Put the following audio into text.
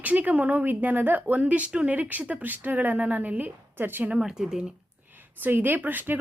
ಶೈಕ್ಷಣಿಕ ಮನೋವಿಜ್ಞಾನದ ಒಂದಿಷ್ಟು ನಿರೀಕ್ಷಿತ ಪ್ರಶ್ನೆಗಳನ್ನು ನಾನಿಲ್ಲಿ ಚರ್ಚೆಯನ್ನು ಮಾಡ್ತಿದ್ದೇನೆ. ಸೊ ಇದೇ ಪ್ರಶ್ನೆಗಳು.